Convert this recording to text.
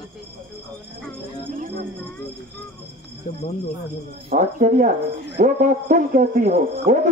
आश्चर्य है, जो बात तुम कहती हो वो भी।